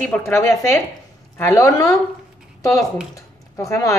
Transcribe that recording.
Porque la voy a hacer al horno todo junto. Cogemos.